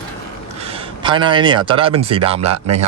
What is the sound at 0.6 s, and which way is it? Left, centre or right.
Speech, centre.